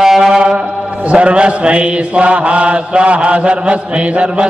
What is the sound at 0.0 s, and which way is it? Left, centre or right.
Chant, centre.